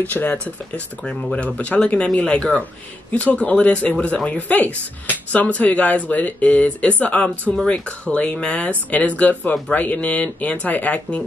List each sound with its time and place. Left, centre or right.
0.0 s speech: left
0.7 s speech: centre